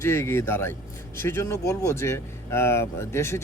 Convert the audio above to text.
গিয়ে দাঁড়ায়। সেই জন্য বলবো যে দেশে।